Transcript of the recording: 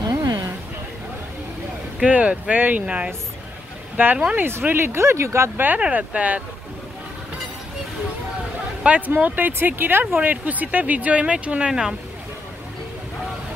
Good, very nice. That one is really good. You got better at that. Բայց մոտեցեք իրար, որ երկուսիդ է վիդեոյի մեջ ունենամ։